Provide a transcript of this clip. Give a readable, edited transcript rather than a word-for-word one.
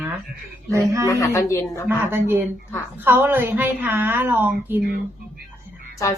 เลยให้ มาหาตอนเย็นนะคะ มาหาตอนเย็น ค่ะ เขาเลยให้ท้าลองกิน จอย